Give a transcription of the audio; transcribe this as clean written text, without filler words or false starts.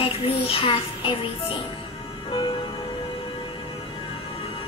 That we have everything.